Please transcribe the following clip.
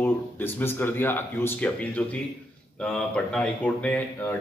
Dismiss कर दिया। Accused की अपील जो थी पटना हाई कोर्ट ने।